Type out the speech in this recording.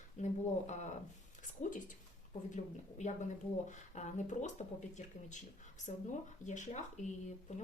Не було скутість по відлюднику, як би не було не просто по п'ятірки мечів, все одно є шлях і по ньому.